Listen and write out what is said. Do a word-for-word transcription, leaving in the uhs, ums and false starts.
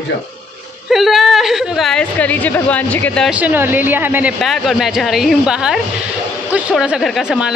हिल रहा है। तो गाइस कर लीजिए भगवान जी के दर्शन और ले लिया है मैंने बैग और मैं जा रही हूँ बाहर कुछ थोड़ा सा घर का सामान।